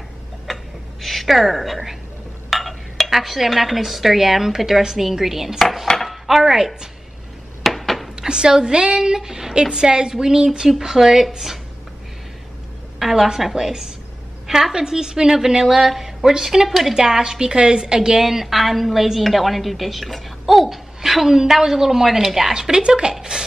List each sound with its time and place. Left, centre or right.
0.5 s a sound: centre
1.0 s a woman's voice: centre
5.6 s cutlery: centre
5.9 s dishes: centre
7.6 s a sound: centre
8.2 s a woman's voice: centre
13.0 s a woman's voice: centre